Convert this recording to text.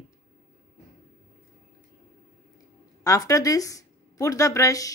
After this, put the brush